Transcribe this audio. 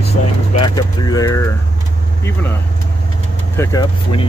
Things back up through there, even a pickup if we need.